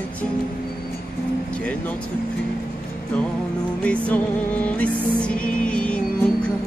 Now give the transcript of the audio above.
Dit qu'elle n'entre plus dans nos maisons, mais si mon corps.